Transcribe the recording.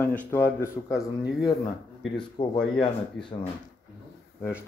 Что адрес указан неверно, Березкова я написано. Что